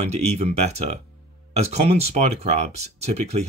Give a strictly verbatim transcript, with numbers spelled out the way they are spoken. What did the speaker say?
Even better, as common spider crabs typically